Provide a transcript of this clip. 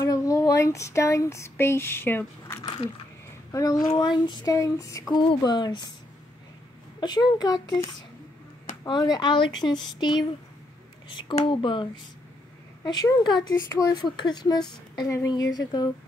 On a Little Einstein spaceship. On a Little Einstein school bus. I shouldn't got this on the Alex and Steve school bus. I shouldn't got this toy for Christmas 11 years ago.